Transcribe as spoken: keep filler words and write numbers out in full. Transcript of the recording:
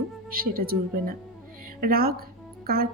সেটা জুড়বে না। রাগ কার।